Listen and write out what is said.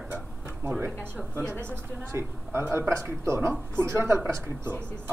Molt bé. Això, qui ha de gestionar? Sí, el prescriptor, no? Funcions del prescriptor. Sí.